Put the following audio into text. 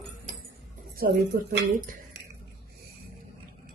चवीपुरतं मीठ.